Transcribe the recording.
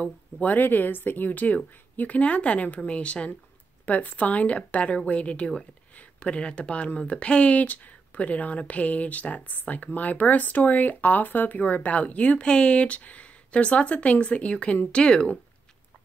What it is that you do. You can add that information, but find a better way to do it. Put it at the bottom of the page, put it on a page that's like my birth story off of your About You page. There's lots of things that you can do.